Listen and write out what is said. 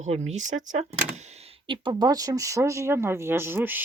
Місяця. І побачимо, що ж я нав'яжу.